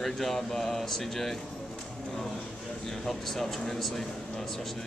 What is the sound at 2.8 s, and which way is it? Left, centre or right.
Speech, centre.